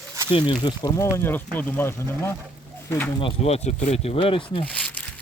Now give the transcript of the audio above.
Сім'ї вже сформовані, розплоду майже нема. Сьогодні у нас 23 вересня.